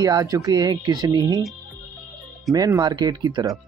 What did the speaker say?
आ चुके हैं किशनही main market की तरफ।